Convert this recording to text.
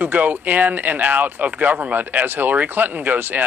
Who go in and out of government as Hillary Clinton goes in.